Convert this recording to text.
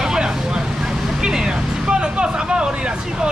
尾也无啊，紧的啦，一包、两包、三包予你啦，四包。